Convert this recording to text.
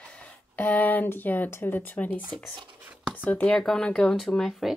And yeah, till the 26th. So they are gonna go into my fridge.